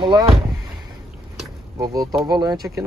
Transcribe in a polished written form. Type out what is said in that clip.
Vamos lá. Vou voltar o volante aqui.